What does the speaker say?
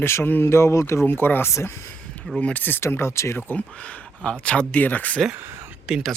Foundation দেওয়া বলতে room করা আছে। রুমের সিস্টেমটা হচ্ছে এরকম, ছাদ দিয়ে রাখছে, তিনটা।